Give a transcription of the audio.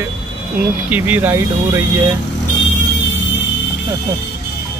ऊँट की भी राइड हो रही है।